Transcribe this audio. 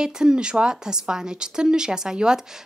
ትንሿ ተስፋ ነች። ትንሽ ያሳየዋት።